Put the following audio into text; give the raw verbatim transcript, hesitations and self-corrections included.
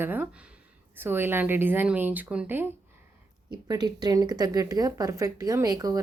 కదా. సో ఇలాంటి డిజైన్ వేయించుకుంటే ఇప్పటి ట్రెండ్కి తగ్గట్టుగా పర్ఫెక్ట్గా మేక్ ఓవర్.